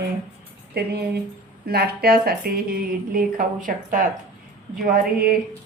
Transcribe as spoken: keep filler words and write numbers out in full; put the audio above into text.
त्यांनी नाश्त्यासाठी ही इडली खाऊ शकतात. ज्वारी.